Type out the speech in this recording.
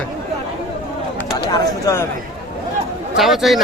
তাহলে 250 যাওয়া যাবে। চাওয়া চাই না।